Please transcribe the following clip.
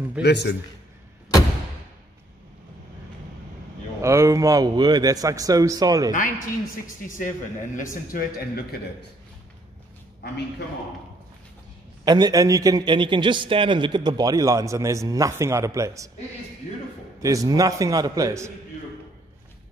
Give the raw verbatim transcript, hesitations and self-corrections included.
Listen. Oh my word, that's like so solid. nineteen sixty-seven, and listen to it and look at it. I mean, come on. And the, and you can and you can just stand and look at the body lines, and there's nothing out of place. It is beautiful. There's nothing out of place. Beautiful.